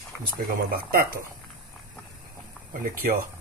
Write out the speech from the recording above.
Vamos pegar uma batata, ó. Olha aqui, ó.